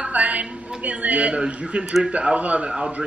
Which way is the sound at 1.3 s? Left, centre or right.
Right.